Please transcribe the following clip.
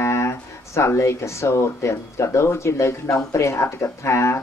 សលេខសោត ក៏ដូចជានៅក្នុងព្រះអត្ថកថា។